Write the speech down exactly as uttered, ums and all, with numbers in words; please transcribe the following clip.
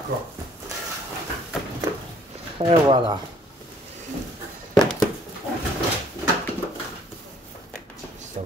Et voilà.